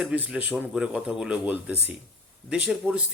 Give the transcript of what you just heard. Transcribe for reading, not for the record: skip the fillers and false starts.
বিশ্লেষণ করে কথাগুলো বলতেছি। দেশের পরিস্থিতি।